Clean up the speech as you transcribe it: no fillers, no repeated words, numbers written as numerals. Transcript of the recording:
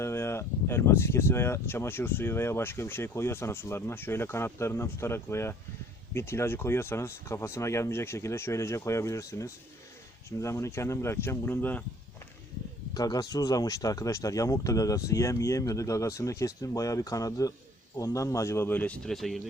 Veya elma sirkesi veya çamaşır suyu veya başka bir şey koyuyorsanız sularına şöyle kanatlarından tutarak veya bit ilacı koyuyorsanız kafasına gelmeyecek şekilde şöylece koyabilirsiniz. Şimdi ben bunu kendim bırakacağım. Bunun da gagası uzamıştı arkadaşlar. Yamuktu gagası. Yem yiyemiyordu. Gagasını kestim. Bayağı bir kanadı. Ondan mı acaba böyle strese girdi?